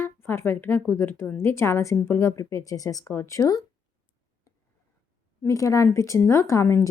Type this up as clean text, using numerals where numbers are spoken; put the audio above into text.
పర్ఫెక్ట్గా కుదురుతుంది. చాలా సింపుల్గా ప్రిపేర్ చేసేసుకోవచ్చు. మీకు ఎలా అనిపించిందో కామెంట్.